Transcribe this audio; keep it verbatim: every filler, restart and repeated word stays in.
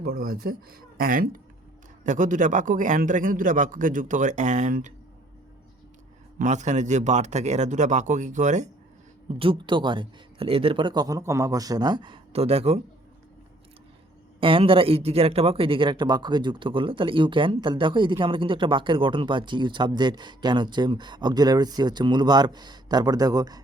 বড় আছে। অ্যান্ড, দেখো, দুটা বাক্যকে অ্যান্ড দ্বারা কিন্তু দুটা বাক্যকে যুক্ত করে। অ্যান্ড, মাঝখানে যে বাট থাকে, এরা দুটা বাক্যকে কী করে? যুক্ত করে। তাহলে এদের পরে কখনো কমা বসে না। তো দেখো, অ্যান্ড দ্বারা এই দিকের একটা বাক্য, এই দিকের একটা বাক্যকে যুক্ত করলো। তাহলে you can, তাহলে দেখো, এইদিকে আমরা কিন্তু একটা বাক্যের গঠন পাচ্ছি। You subject, can হচ্ছে অক্সিলারি, সি হচ্ছে মূল ভার্ব। তারপর দেখো।